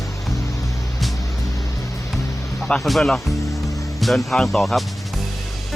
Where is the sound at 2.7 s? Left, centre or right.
Centre.